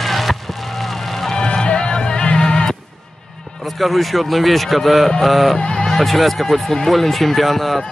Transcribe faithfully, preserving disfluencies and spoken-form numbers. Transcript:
Расскажу еще одну вещь, когда э, начинается какой-то футбольный чемпионат.